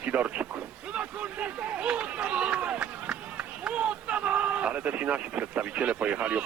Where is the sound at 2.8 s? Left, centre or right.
Centre.